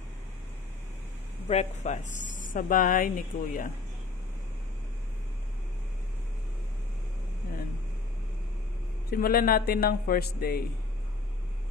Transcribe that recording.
Breakfast sa bahay ni Kuya. Yan. Simulan natin ng first day.